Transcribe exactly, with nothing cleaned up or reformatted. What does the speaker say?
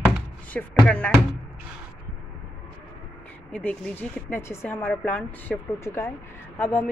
Shift करना है। ये देख लीजिए कितने अच्छे से हमारा प्लांट शिफ्ट हो चुका है। अब हम।